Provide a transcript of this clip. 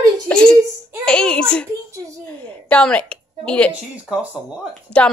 Cheese. Eat. Peaches either. Dominic, eat it. Cheese costs a lot. Dominic.